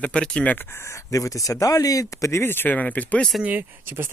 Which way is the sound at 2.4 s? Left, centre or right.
Left.